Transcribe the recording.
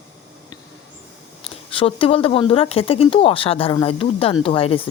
সত্যি বলতে বন্ধুরা, খেতে কিন্তু অসাধারণ হয়, দুর্দান্ত হয় রেসিপি।